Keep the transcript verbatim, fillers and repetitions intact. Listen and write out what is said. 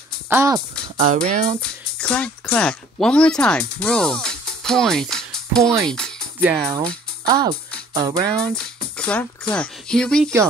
Up, around, clap, clap. One more time. Roll, point, point, down, up, around, clap, clap. Here we go.